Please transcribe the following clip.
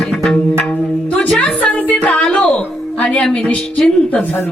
तुझ्या संगतीत आलो आणि आम्ही निश्चिंत झालो.